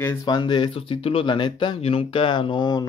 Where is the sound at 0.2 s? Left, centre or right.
Left.